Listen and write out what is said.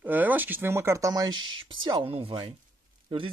Eu acho que isto vem uma carta mais especial, não vem? Eu